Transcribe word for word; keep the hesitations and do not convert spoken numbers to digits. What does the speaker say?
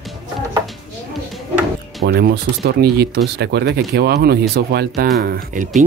Ponemos sus tornillitos. Recuerda que aquí abajo nos hizo falta el pin.